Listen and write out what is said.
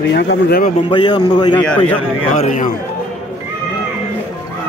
यहाँ का रहवा बम्बई है, हाँ रिया।